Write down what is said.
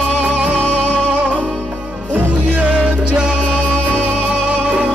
Uyeja.